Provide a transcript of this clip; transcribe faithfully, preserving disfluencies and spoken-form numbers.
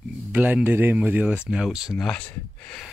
Blended in with the other notes and that.